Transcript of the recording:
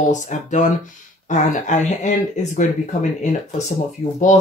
Boss have done. And an end is going to be coming in for some of you.